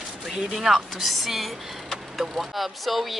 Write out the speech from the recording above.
We're heading out to see the water. So we